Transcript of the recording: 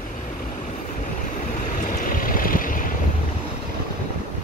(no speech)